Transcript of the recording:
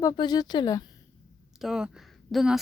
Chyba będzie tyle. To do